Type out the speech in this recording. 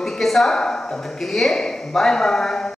के साथ। तब तक के लिए बाय बाय।